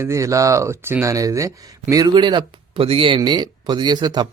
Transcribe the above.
ఎలా వచ్చింది అనేది. మీరు కూడా ఇలా పొదిగేయండి. పొదిగేస్తే.